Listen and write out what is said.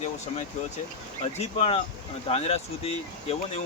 જેવો સમય થયો છે. હજી પણ ધાનેરા સુધી એવું ને એવું.